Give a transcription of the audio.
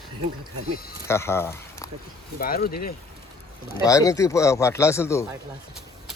हा हा. बाहेर होती काय? बाहेर नाही, ती फाटला असेल तो.